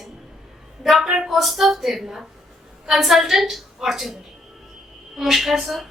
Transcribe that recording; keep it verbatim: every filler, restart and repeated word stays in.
Doctor Kaustav Debnath, consultant orthopaedic. নমস্কার sir.